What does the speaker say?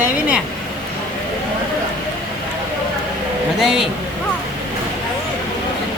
આવી ને? મજા આવી?